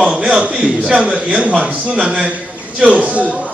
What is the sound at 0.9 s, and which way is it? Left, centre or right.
A man's voice, right.